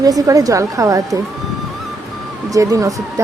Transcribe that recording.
বেশি করে জল খাওয়াতে যেদিন ওষুধটা।